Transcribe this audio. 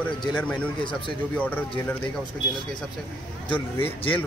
Jailer manual के हिसाब से जो भी ऑर्डर जेलर देगा उसको जेलर के हिसाब से जो जेल।